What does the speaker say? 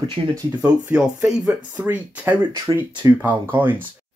Opportunity to vote for your favourite three territory £2 coins.